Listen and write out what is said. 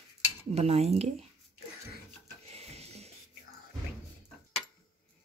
बनाएंगे।